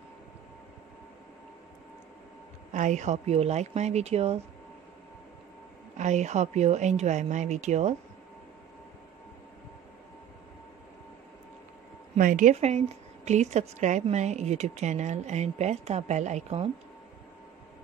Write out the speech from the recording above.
I hope you like my videos. I hope you enjoy my videos. My dear friends, please subscribe my YouTube channel and press the bell icon.